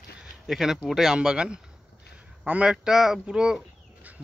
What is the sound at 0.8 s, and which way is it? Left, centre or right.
A man's voice, centre.